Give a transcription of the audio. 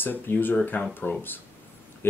SIP user account probes.